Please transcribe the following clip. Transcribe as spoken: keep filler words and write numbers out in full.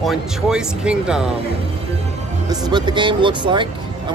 On Choice Kingdom. This is what the game looks like.